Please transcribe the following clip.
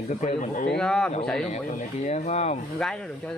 Cứ kêu mình uống nhậu nhẹt này kia phải không? Con gái nó đừng cho.